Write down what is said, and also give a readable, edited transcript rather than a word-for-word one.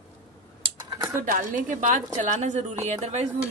इसको डालने के बाद चलाना ज़रूरी है, अदरवाइज वो